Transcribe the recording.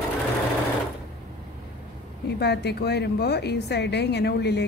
ഈ ഭാഗത്തേക്ക് വരുമ്പോൾ ഈ സൈഡ് ഇങ്ങനെ ഉള്ളിലേക്ക്.